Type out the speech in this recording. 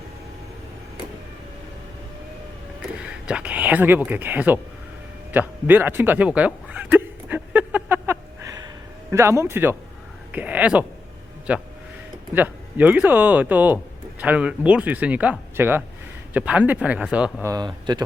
자, 계속 해볼게요. 계속. 자, 내일 아침까지 해볼까요? 이제 안 멈추죠? 계속. 자, 이제 여기서 또 잘 모을 수 있으니까 제가 저 반대편에 가서 저쪽.